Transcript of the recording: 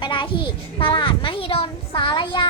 ไปได้ที่ตลาดมหิดลศาลายา